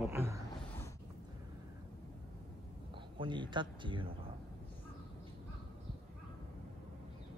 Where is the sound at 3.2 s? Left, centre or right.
Centre.